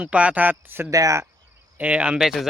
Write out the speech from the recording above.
पाहत आहात सध्या हे आंब्याचं.